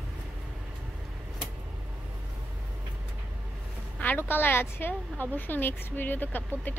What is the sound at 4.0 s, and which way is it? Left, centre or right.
A woman's voice, left.